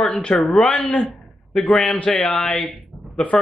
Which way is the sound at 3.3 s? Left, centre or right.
Left.